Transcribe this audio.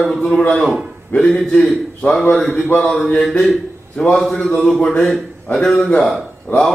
ఒత్తులు కూడాను వెలిగించి స్వామివారికి దీపారాధన చేయండి. శివాష్టకం చదువుకోండి. అదేవిధంగా రామ.